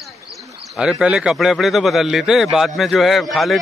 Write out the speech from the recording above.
अरे पहले कपड़े वपड़े तो बदल लेते, बाद में जो है खा लेते।